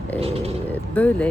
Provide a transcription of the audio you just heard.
Böyle.